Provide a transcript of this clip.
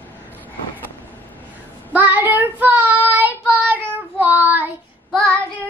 Butterfly, butterfly, butterfly.